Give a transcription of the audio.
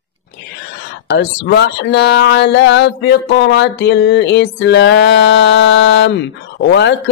أصبحنا على فطرة الإسلام.